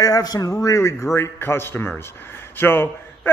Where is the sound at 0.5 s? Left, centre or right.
Left.